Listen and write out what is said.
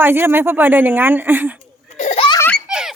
อยสิ ทำไมพ่อบอยเดินอย่างนั้น